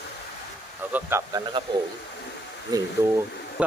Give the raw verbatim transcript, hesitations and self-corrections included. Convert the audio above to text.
เขาก็กลับกันนะครับผม นี่ดู